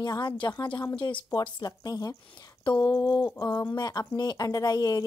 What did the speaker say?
यहाँ जहाँ जहाँ मुझे स्पॉट्स लगते हैं तो मैं अपने अंडर आई एरिया।